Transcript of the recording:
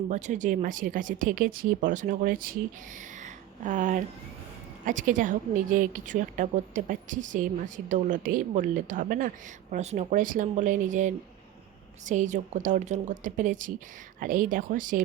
বছর যে মাসির কাছে থেকেছি, পড়াশোনা করেছি। আর আজকে যা হোক নিজে কিছু একটা করতে পারছি সেই মাসির দৌলতেই, বললে তো হবে না, পড়াশোনা করেছিলাম বলে নিজের সেই যোগ্যতা অর্জন করতে পেরেছি। আর এই দেখো সেই।